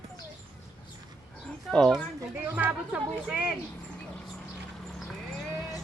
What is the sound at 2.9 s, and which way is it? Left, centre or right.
Speech, centre.